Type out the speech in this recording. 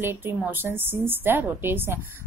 Motion since the rotation.